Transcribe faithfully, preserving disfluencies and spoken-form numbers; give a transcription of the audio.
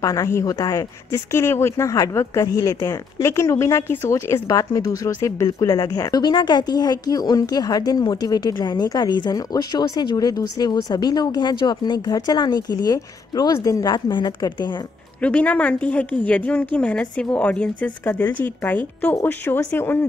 पाना ही होता है, जिसके लिए वो इतना हार्डवर्क कर ही लेते हैं। लेकिन रुबीना की सोच इस बात में दूसरों से बिल्कुल अलग है। रुबीना कहती है कि उनके हर दिन मोटिवेटेड रहने का रीजन उस शो से जुड़े दूसरे वो सभी लोग हैं जो अपने घर चलाने के लिए रोज दिन रात मेहनत करते हैं। रुबीना मानती है कि यदि उनकी मेहनत से वो ऑडियंसेस का दिल जीत पाई तो उस शो से उन।